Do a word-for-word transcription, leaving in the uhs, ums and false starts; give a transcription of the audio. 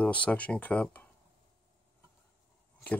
Little suction cup. Get